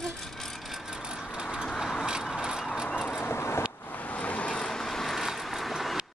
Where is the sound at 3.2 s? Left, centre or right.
Left.